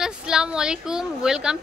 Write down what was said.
আসসালামু আলাইকুম, welcome.